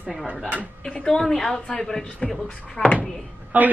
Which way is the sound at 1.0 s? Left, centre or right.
Centre.